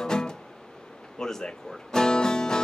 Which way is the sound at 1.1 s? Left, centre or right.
Centre.